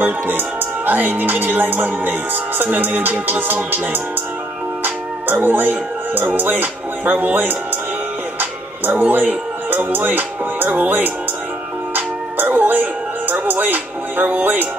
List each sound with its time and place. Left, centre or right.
0.0 s speech: right
8.4 s music: right
9.8 s speech: right
11.9 s music: right